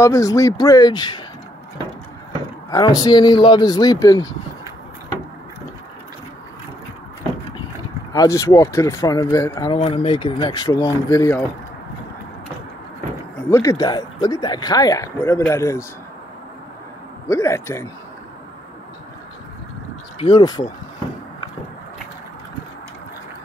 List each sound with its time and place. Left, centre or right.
0.0 s speech: centre
2.7 s speech: centre
8.1 s speech: centre
13.5 s speech: centre
17.3 s speech: centre
20.2 s speech: centre